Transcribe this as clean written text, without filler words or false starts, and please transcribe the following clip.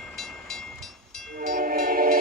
(no speech)